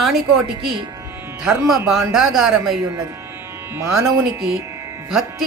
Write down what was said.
ప్రాణికోటికి ధర్మ భాండాగారమై ఉన్నది. మానవునికి భక్తి.